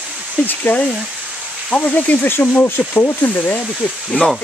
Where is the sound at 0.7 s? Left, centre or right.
Left.